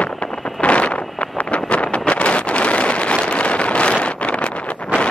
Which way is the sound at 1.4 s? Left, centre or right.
Left.